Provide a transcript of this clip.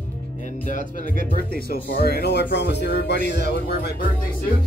And it's been a good birthday so far. I know I promised everybody that I would wear my birthday suit.